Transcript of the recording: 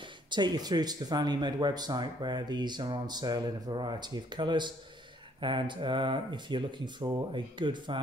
Take you through to the Valimed website where these are on sale in a variety of colours. And if you're looking for a good